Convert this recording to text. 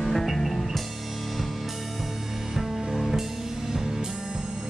(no speech)